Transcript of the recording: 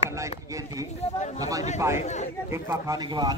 Line की गेंद थी, संभाल नहीं पाए, टिप्पा खाने के बाद।